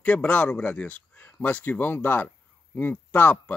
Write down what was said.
quebrar o Bradesco, mas que vão dar um tapa.